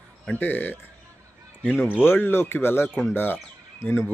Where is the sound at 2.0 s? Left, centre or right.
Left.